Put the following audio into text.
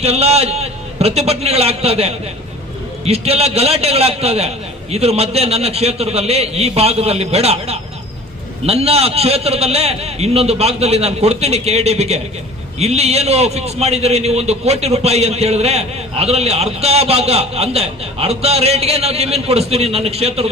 ಇಷ್ಟೆಲ್ಲ ಪ್ರತಿಭಟನೆಗಳಾಗ್ತದೆ, ಇಷ್ಟೆಲ್ಲ ಗಲಾಟೆಗಳಾಗ್ತದೆ. ಇದ್ರ ಮಧ್ಯೆ ನನ್ನ ಕ್ಷೇತ್ರದಲ್ಲಿ ಈ ಭಾಗದಲ್ಲಿ ಬೇಡ, ನನ್ನ ಕ್ಷೇತ್ರದಲ್ಲೇ ಇನ್ನೊಂದು ಭಾಗದಲ್ಲಿ ನಾನು ಕೊಡ್ತೀನಿ ಕೆಡಿಬಿಗೆ. ಇಲ್ಲಿ ಏನು ಫಿಕ್ಸ್ ಮಾಡಿದಿರಿ ನೀವು 1 ಕೋಟಿ ರೂಪಾಯಿ ಅಂತ ಹೇಳಿದ್ರೆ, ಅದರಲ್ಲಿ ಅರ್ಧ ಭಾಗ, ಅಂದ್ರೆ ಅರ್ಧ ರೇಟ್ಗೆ ನಾವು ಜಮೀನು ಕೊಡಿಸ್ತೀನಿ ನನ್ನ ಕ್ಷೇತ್ರದ.